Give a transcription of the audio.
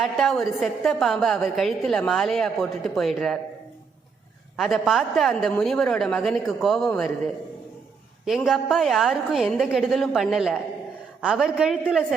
ஒரு செத்த பாம்பை அவர் கழுத்துல மாலையா போட்டுட்டு போயிடுறார். அதை பார்த்த அந்த முனிவரோட மகனுக்கு கோபம் வருது. எங்க அப்பா யாருக்கும் எந்த கெடுதலும் பண்ணல, அவர் கழுத்துல.